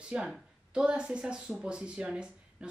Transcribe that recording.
Todas esas suposiciones.